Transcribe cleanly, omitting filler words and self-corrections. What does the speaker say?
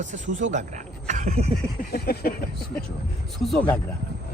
হচ্ছে সুসো গাগরা। সুসো গাগরা।